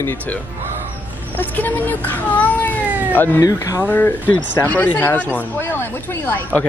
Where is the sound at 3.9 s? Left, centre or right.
Left.